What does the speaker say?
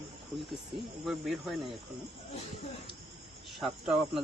খুলতেছি, ওভাবে বের হয় নাই এখনো। স্বাদটাও আপনাদের।